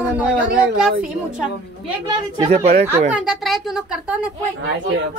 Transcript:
No, yo digo que así, mucha. Bien, Gladys, ¿Sí se parezco, ve? Ah, pues anda, tráete unos cartones, pues. Ay, sí.